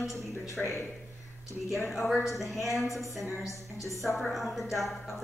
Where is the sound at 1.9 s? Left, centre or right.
Centre.